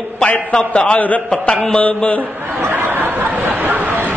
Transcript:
80ទៅឲ្យរឹតបតឹងមើលមើល។